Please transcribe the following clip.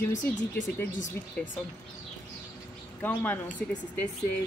Je me suis dit que c'était 18 personnes. Quand on m'a annoncé que c'était 16,